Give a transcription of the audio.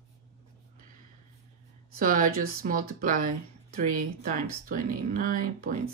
So I just multiply 3 times 29.6.